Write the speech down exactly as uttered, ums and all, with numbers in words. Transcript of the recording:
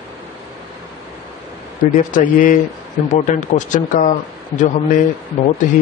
PDF चाहिए important question का, जो हमने बहुत ही।